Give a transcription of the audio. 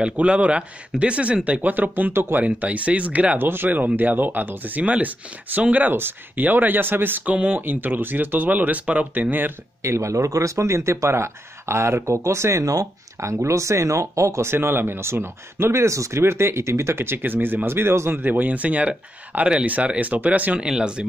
Calculadora de 64.46 grados redondeado a dos decimales. Son grados y ahora ya sabes cómo introducir estos valores para obtener el valor correspondiente para arcocoseno, ángulo seno o coseno a la menos 1. No olvides suscribirte y te invito a que cheques mis demás videos donde te voy a enseñar a realizar esta operación en las demás.